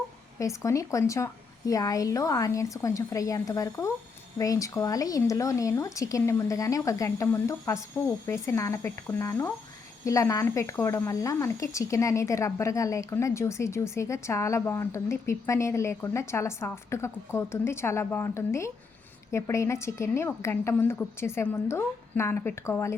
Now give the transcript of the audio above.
వేసుకొని కొంచెం ఈ ఆయిల్లో ఆనియన్స్ కొంచెం ఫ్రై అయ్యేంత వరకు వేయించుకోవాలి. ఇందులో నేను చికెన్ని ముందుగానే ఒక గంట ముందు పసుపు ఉప్పు వేసి నానబెట్టుకున్నాను. ఇలా నానబెట్టుకోవడం వల్ల మనకి చికెన్ అనేది రబ్బర్గా లేకుండా జ్యూసీ జ్యూసీగా చాలా బాగుంటుంది. పిప్ అనేది లేకుండా చాలా సాఫ్ట్గా కుక్ అవుతుంది, చాలా బాగుంటుంది. ఎప్పుడైనా చికెన్ని ఒక గంట ముందు కుక్ చేసే ముందు నానబెట్టుకోవాలి.